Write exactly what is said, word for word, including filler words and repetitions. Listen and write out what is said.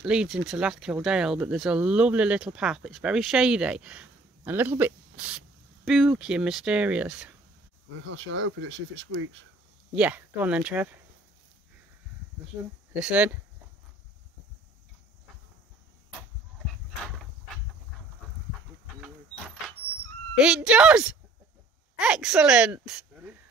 Leads into Lathkill Dale, but there's a lovely little path. It's very shady, a little bit spooky and mysterious. Well, shall I open it, see if it squeaks? Yeah, go on then, Trev. Listen. Listen. It does! Excellent! Ready?